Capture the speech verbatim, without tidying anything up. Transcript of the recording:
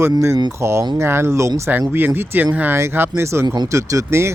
ส่วนหนึ่งของงานหลงแสงเวียงที่เจียงไฮ้ครับ ในส่วนของจุดจุดๆนี้